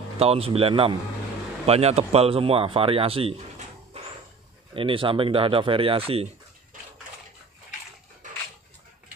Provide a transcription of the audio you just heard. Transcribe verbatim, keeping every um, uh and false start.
Tahun sembilan puluh enam. Banyak tebal semua, variasi. Ini samping udah ada variasi.